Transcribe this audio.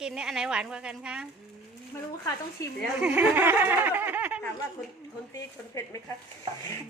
กินเนี่ยอันไหนหวานกว่ากันคะ ไม่รู้ค่ะต้องชิม เดี๋ยว ถามว่าคนตีคนเผ็ดไหมคะ?